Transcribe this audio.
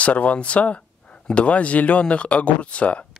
Сорванца два зеленых огурца.